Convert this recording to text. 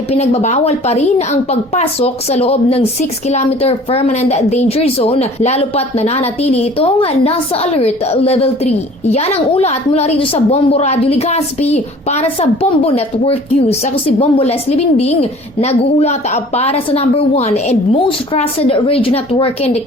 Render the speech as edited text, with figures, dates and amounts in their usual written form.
Pinagbabawal pa rin ang pagpasok sa loob ng 6-kilometer permanent danger zone, lalo pat nananatili itong nasa alert level 3. Yan ang ulat mula rito sa Bombo Radyo Legazpi para sa Bombo Network News. Ako si Bombo Leslie Bingbing, nag-uulat para sa number 1 and most trusted radio network in the